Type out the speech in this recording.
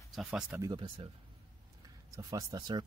So Foster, big up yourself. So Foster, circle.